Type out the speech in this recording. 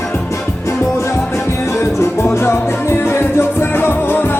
Bo dziadek nie wiedział, bo dziadek nie wiedział, czego ona.